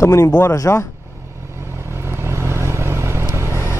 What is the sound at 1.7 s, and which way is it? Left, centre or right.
Vehicle, right.